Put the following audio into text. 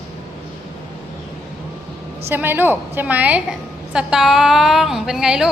ใช่ไหมลูก ใช่ไหม สตองเป็นไงลูก